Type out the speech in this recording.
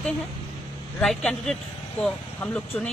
हैं right candidate को हम लोग चुनेंगे।